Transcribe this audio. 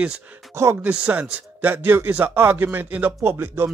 Is cognizant that there is an argument in the public domain.